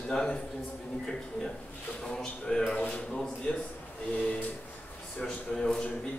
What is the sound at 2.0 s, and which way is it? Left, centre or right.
Speech, centre.